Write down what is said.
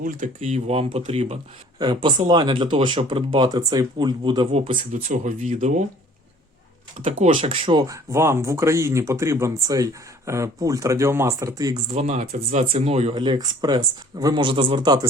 Пульт, який вам потрібен. Посилання для того, щоб придбати цей пульт, буде в описі до цього відео. Також, якщо вам в Україні потрібен цей пульт Radiomaster TX12 за ціною AliExpress, ви можете звертатися.